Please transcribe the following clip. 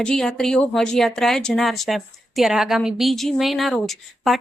હાજી યાત્રીઓ હજ યાત્રાએ જનાર છે, ત્યારે આગામી 2 મેના રોજ.